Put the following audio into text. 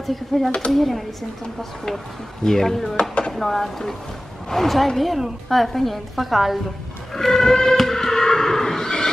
I capelli l'altro ieri me li sento un po' sporchi. Ieri? Allora, no, l'altro ieri. Oh già, è vero. Vabbè, fa niente, fa caldo.